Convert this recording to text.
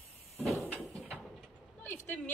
No i w tym